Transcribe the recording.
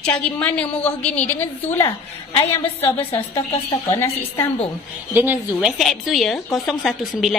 Cari mana murah gini dengan Zu lah. Ayam besar-besar, stokor-stokor nasi sambung dengan Zu. WhatsApp Zu ya, 019.